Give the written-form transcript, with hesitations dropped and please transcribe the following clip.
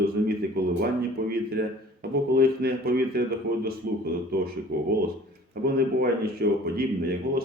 Розуміти коливання повітря, або коли їхнє повітря доходить до слуху, до того, що голос, або не буває нічого подібного, як голос.